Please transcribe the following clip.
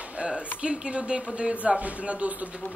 Скільки людей подають запити на доступ до